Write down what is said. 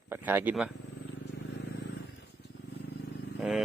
ปัดขากินมา